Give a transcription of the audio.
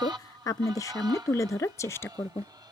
আপনাদের সামনে তুলে ধরার চেষ্টা করব।